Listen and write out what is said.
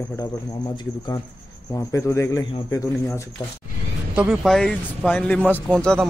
फटाफट मामा जी की दुकान, वहाँ पे तो देख ले, यहाँ पे तो नहीं आ सकता। तो अभी फाइनली मस्त पहुंचा था।